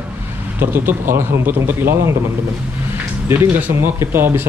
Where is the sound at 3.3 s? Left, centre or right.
Right.